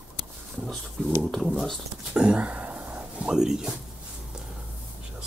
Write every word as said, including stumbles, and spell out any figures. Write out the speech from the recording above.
Наступило утро у нас тут в Мадриде. Сейчас.